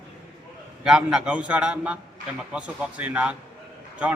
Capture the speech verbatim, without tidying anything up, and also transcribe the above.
ગામના ગૌશાળામાં તેમજ પશુ પક્ષીના ચણ.